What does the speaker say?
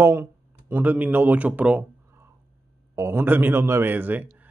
Un Redmi Note 8 Pro o un Redmi Note 9S.